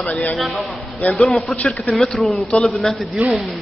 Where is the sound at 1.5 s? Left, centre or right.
Left.